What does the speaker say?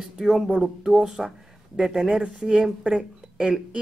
Cuestión voluptuosa de tener siempre el